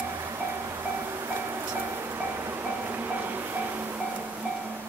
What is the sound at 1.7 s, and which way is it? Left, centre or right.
Music, right.